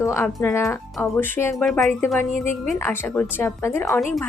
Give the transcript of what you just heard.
তো আপনারা অবশ্যই একবার বাড়িতে বানিয়ে দেখবেন, আশা করছি আপনাদের অনেক ভালো।